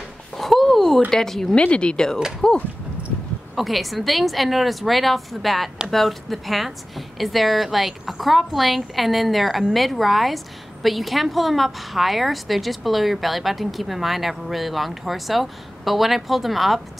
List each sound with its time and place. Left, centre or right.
0.4 s a sound: centre
1.1 s speech: centre
1.5 s speech: left
3.5 s a woman's voice: centre